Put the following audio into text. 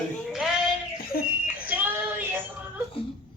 To you.